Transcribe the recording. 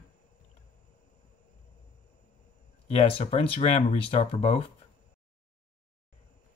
Yeah, so for Instagram, restart for both.